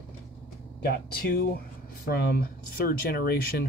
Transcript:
Got two from third generation